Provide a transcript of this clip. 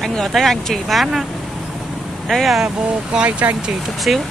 Anh Ngựa thấy anh chị bán á, thấy vô coi cho anh chị chút xíu.